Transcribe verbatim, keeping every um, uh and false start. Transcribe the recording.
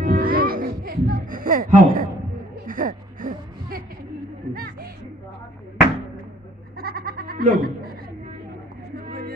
हो। लो।